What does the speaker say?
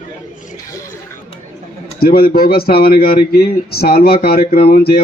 శ్రీమతి భోగ శ్రావణి గారికి సాల్వా కార్యక్రమం.